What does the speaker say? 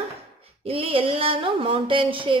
ಇಲ್ಲಿ ಎಲ್ಲಾನು mountain shape.